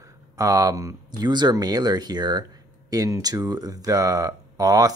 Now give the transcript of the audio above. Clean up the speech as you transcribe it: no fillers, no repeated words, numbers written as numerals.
user mailer here into the auth.